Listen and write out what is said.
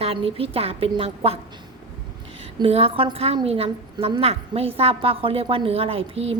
การนี้พี่จ๋าเป็นนางกวัก เนื้อค่อนข้างมีน้ำหนักไม่ทราบว่าเขาเรียกว่าเนื้ออะไรพี่